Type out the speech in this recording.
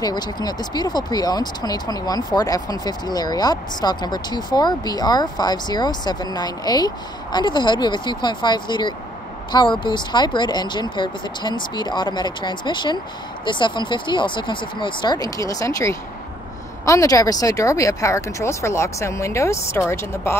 Today we're checking out this beautiful pre-owned 2021 Ford F-150 Lariat, stock number 24BR5079A. Under the hood, we have a 3.5 liter PowerBoost hybrid engine paired with a 10-speed automatic transmission. This F-150 also comes with remote start and keyless entry. On the driver's side door, we have power controls for locks and windows, storage in the